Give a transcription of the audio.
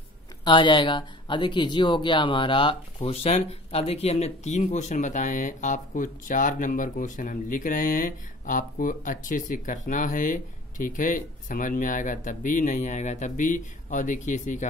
आ जाएगा। अब देखिए जी हो गया हमारा क्वेश्चन। अब देखिए हमने 3 क्वेश्चन बताए हैं आपको, 4 नंबर क्वेश्चन हम लिख रहे हैं, आपको अच्छे से करना है, ठीक है। समझ में आएगा तब भी, नहीं आएगा तब भी। और देखिए इसी का।